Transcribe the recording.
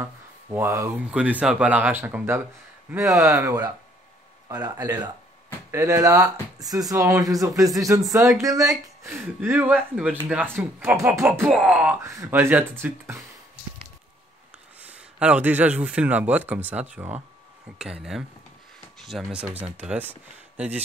Bon, vous me connaissez un peu à l'arrache, hein, comme d'hab. Mais voilà. Voilà, elle est là. Elle est là. Ce soir, on joue sur PlayStation 5, les mecs. Et ouais, nouvelle génération. Vas-y, à tout de suite. Alors déjà, je vous filme la boîte comme ça, tu vois. Au KLM. Si jamais ça vous intéresse. Les disques.